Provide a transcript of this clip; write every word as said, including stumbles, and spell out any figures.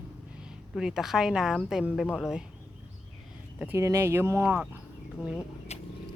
ดูดิตะไคร่น้ำเต็มไปหมดเลย แต่ที่แน่ๆเยอะมากตรงนี้